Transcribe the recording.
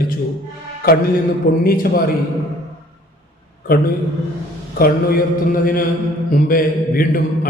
കണ്ണിൽ നിന്ന് പൊന്നീച്ച പാറി. കണ്ണുയർത്തുന്നതിന് മുമ്പേ വീണ്ടും.